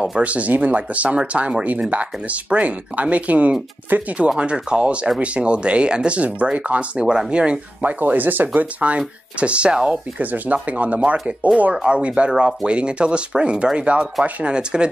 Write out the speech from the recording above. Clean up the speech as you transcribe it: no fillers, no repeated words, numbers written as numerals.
Versus even like the summertime or even back in the spring. I'm making 50 to 100 calls every single day, and this is very constantly what I'm hearing. Maicol, is this a good time to sell because there's nothing on the market, or are we better off waiting until the spring? Very valid question, and it's going to